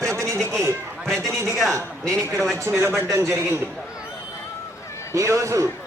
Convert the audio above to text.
ప్రతినిధిగా నేను ఇక్కడ వచ్చి నిలబడడం జరిగింది. ఈరోజు.